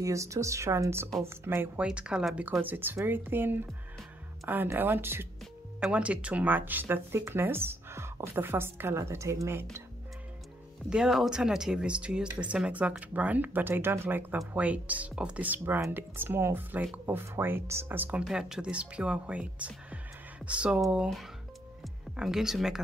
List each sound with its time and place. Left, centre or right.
0.0 s speech: centre
10.9 s speech: centre